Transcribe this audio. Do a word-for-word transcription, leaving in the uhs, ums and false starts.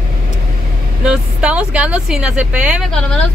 Nos estamos quedando sin A C P M, cuando menos.